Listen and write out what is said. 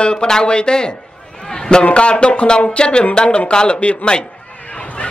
ផ្ដៅអីទេ តម្កល់ទុកក្នុងចិត្ត វាមិនដឹងតម្កល់របៀបម៉េច។